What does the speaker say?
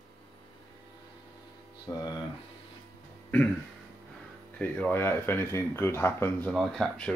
So keep your eye out if anything good happens and I capture